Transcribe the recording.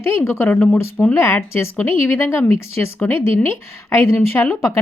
ఇంకొక 2-3 స్పూన్లు యాడ్ చేసుకుని ఈ విధంగా మిక్స్ చేసుకుని దీన్ని 5 నిమిషాలు పక్కన.